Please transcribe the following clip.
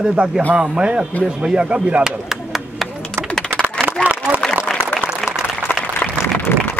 देता कि हाँ, मैं अखिलेश भैया का बिरादर हूँ।